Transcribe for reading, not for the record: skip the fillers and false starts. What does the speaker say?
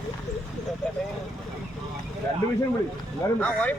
രണ്ട് വിഷയം വിളി, എല്ലാവരും.